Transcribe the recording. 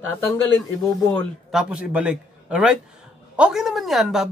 Tatanggalin, ibubuhol, tapos ibalik. Alright? Okay naman yan.